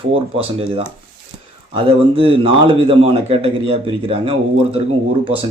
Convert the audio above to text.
4% தான். அதை வந்து 4 விதமான கேட்டகரியாக பிரிக்கிறாங்க. ஒவ்வொருத்தருக்கும் 1%